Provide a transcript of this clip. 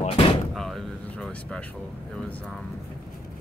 It was really special. It was.